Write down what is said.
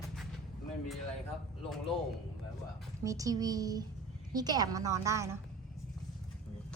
ไม่มีอะไรครับ โล่งๆแบบว่า มีทีวี นี่ก็แอบมานอนได้เนอะ